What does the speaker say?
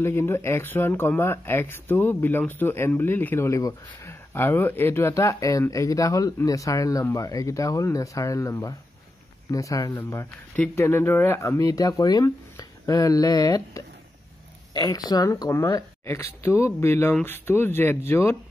কিন্তু x1 comma x2 belongs to N বুলি লিখি ল'ব লাগিব। আৰু এইটো এটা এন, এইকেইটা হ'ল নেচাৰেল নাম্বাৰ, এইকেইটা হ'ল natural number, natural number. ঠিক তেনেদৰে আমি এতিয়া কৰিম let x1 comma x2 belongs to Z, য'ত।